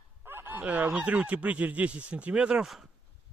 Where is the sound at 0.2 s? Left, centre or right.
Right.